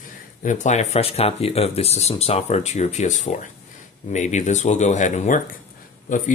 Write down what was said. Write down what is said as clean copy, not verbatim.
And apply a fresh copy of the system software to your PS4. Maybe this will go ahead and work. But if you